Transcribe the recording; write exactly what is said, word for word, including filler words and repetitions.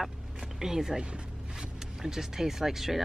And he's like, it just tastes like straight up.